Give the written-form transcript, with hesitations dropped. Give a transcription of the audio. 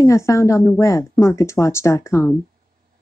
I found on the web, MarketWatch.com.